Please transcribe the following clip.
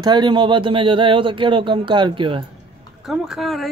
ٿرڙي محبت ۾ جو رهيو ته ڪهڙو ڪم ڪار ڪيو؟ ڪم ڪار.